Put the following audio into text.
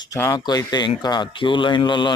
Stock అయితే ఇంకా queue లైన్లలో.